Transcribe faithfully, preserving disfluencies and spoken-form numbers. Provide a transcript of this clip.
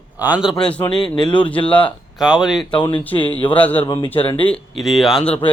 ఆంధ్రప్రదేశ్లోని నెల్లూరు జిల్లా కావలి టౌన్ నుంచి యువరాజ్ గారు పంపించారండి. ఇది ఆంధ్రప్రదేశ్.